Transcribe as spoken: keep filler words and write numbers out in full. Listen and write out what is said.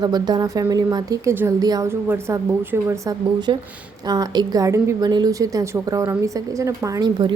બધાના ફેમિલીમાંથી કે જલ્દી આવજો, વરસાદ બહુ છે, વરસાદ બહુ છે. એક ગાર્ડન બી બનેલું છે, ત્યાં છોકરાઓ રમી શકે છે અને પાણી ભર્યું.